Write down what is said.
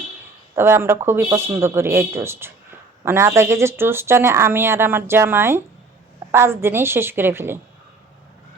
তবে আমরা খুবই পছন্দ করি এই টোস্ট। মানে আধা কেজি টোস্ট আনে আমি আর আমার জামাই 5 দিনেই শেষ করে ফেলি।